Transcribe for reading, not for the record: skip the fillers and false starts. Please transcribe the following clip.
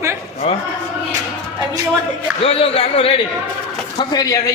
હા. જો જો, ગાલો રેડી ખખેરિયા થઈ.